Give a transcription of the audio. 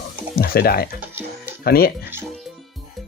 เสียดาย คราวนี้